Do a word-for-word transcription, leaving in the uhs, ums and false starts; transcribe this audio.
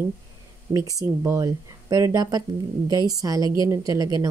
mixing bowl. Pero dapat guys ha, lagyan nyo talaga ng